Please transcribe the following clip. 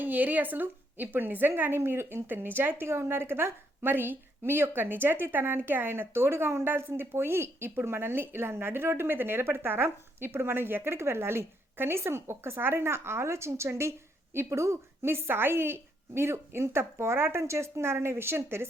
ఏరి అసలు? ఇప్పుడు నిజంగానే మీరు ఇంత నిజాయితీగా ఉన్నారు కదా, మరి మీ యొక్క నిజాయితీతనానికి ఆయన తోడుగా ఉండాల్సింది పోయి ఇప్పుడు మనల్ని ఇలా నడి రోడ్డు మీద నిలబెడతారా? ఇప్పుడు మనం ఎక్కడికి వెళ్ళాలి? కనీసం ఒక్కసారైనా ఆలోచించండి. ఇప్పుడు మీ సాయి మీరు ఇంత పోరాటం చేస్తున్నారనే విషయం తెలిసి.